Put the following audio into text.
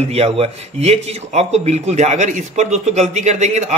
दिया हुआ है। ये चीज आपको बिल्कुल ध्यान, अगर इस पर दोस्तों गलती कर देंगे तो।